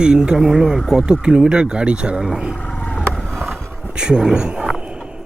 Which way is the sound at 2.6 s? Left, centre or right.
Left.